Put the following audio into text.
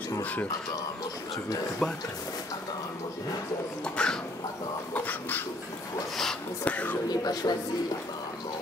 Mon cher, tu veux te battre? Mais ce que je n'ai pas choisi.